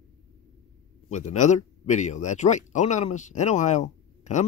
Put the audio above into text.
With another video. That's right, Anonymous in Ohio, coming.